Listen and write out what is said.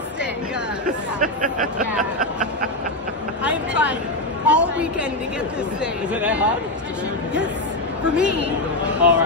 Yeah. I have tried all weekend to get this thing. Is it that hard? Yes, for me. All right.